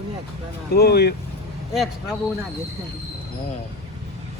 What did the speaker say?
તું એક્સ્ટ્રા બહુ નાખે. હા.